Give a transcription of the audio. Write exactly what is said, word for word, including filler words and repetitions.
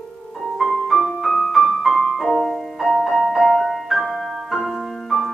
(no speech)